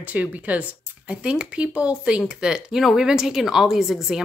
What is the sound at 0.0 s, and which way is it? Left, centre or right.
Speech, right.